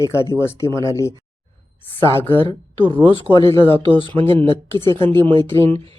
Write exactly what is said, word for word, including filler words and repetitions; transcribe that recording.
एका दिवस ती म्हणाली, सागर, तू रोज कॉलेजला जातोस म्हणजे नक्कीच एखादी मैत्रीण.